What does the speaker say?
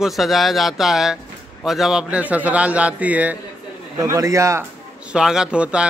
को सजाया जाता है और जब अपने ससुराल जाती है तो बढ़िया स्वागत होता है।